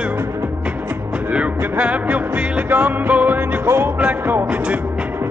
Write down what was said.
You can have your filet gumbo and your cold black coffee too.